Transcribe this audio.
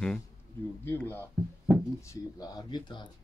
Giurgiu, la Minți, la Harghita.